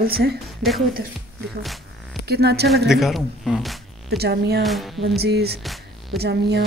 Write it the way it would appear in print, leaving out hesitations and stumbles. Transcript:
हैं, देखो इधर देखो कितना अच्छा लग रहा है। दिखा रहा हूँ। हाँ। पजामियाँ, वंजीज, पजामियाँ।